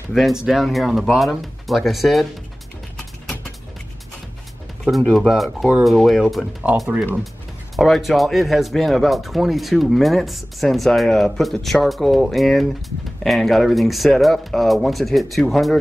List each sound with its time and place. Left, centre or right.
0.1 s speech: centre
3.0 s a sound: centre
4.8 s speech: centre
6.6 s speech: centre
7.7 s speech: centre